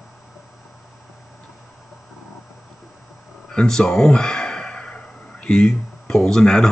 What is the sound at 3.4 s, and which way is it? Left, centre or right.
Speech, centre.